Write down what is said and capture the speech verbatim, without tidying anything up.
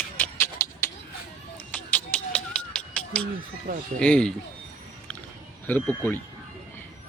சூப்பராக இருக்கு. ஏய், கருப்பு கோழி.